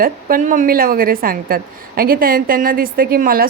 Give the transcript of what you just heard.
पण मम्मीला वगैरे सांगतात, कारण की त्यांना दिसतं की मला.